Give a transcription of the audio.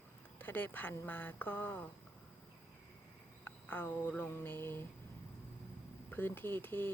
ถ้าได้พันธุ์มาก็ เอาลงใน พื้นที่ที่